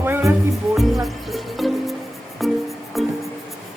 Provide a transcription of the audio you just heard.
ওরা কি বোরিং লাগতেছে।